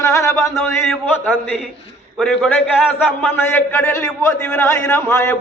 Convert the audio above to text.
నాన్న బంధం తీరిపోతుంది. ఒరి కొడక సమ్మన్న ఎక్కడెళ్ళిపోతివి నాయన మాయ.